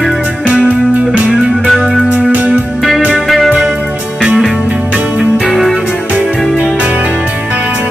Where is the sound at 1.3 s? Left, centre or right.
Centre.